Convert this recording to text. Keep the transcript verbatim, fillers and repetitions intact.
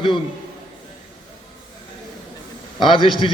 देऊन आज S T.